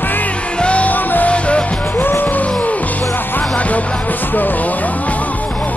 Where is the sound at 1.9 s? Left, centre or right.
Left.